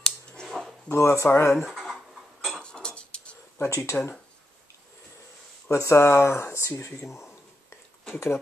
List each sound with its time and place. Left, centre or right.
0.0 s scissors: centre
0.9 s speech: left
1.3 s speech: left
1.6 s a sound: centre
2.6 s tick-tock: centre
3.5 s speech: left
5.7 s speech: left
8.1 s speech: left